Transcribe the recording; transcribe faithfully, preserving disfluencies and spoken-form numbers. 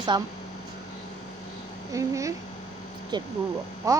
ซ้ำอือฮึเจ็ดบวกอ๋อ